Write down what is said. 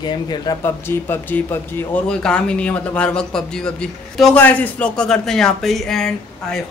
Game खेल रहा है, PUBG PUBG PUBG, और कोई काम ही नहीं है, मतलब हर वक्त पबजी पबजी। तो गाइस इस व्लॉग का करते हैं यहाँ पे ही एंड। I.